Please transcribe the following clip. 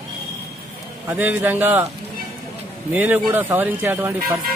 అదేవిధంగా నేను కూడా సవరించేటువంటి పరిస్థితి.